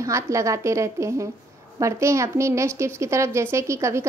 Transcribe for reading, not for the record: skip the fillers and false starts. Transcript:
हाथ लगाते रहते हैं। बढ़ते हैं अपनी नेक्स्ट टिप्स की तरफ। जैसे कि कभी।